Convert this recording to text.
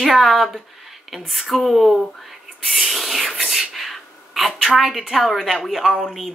Job and school. I tried to tell her that we all need